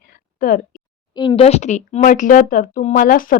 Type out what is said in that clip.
तर इंडस्ट्री म्हटलं तर तुम्हाला.